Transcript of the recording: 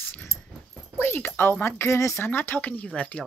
Where you go? Oh my goodness, I'm not talking to you, Lefty.